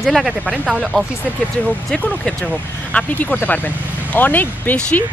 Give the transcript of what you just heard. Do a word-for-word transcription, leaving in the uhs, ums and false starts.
লাগাতে পারেন, তাহলে অফিসের ক্ষেত্রে হোক, যে কোনো ক্ষেত্রে হোক, আপনি কি করতে পারবেন, অনেক বেশি।